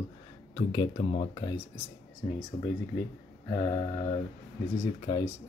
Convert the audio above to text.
to get the mod, guys, same as me. So basically this is it, guys.